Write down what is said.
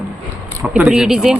కొత్త ఇప్పుడు ఈ డిజైన్.